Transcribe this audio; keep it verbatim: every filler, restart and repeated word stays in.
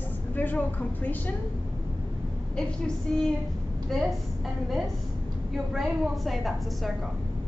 Visual completion. If you see this and this, your brain will say that's a circle.